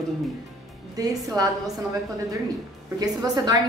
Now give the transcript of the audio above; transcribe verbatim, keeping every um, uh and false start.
Dormir. Desse lado você não vai poder dormir. Porque se você dorme